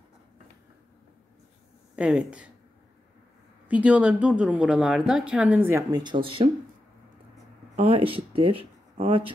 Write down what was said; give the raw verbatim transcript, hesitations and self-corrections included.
Evet. Videoları durdurun buralarda. Kendiniz yapmaya çalışın. A eşittir A.